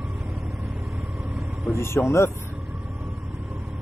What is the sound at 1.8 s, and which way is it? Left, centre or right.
Speech, left.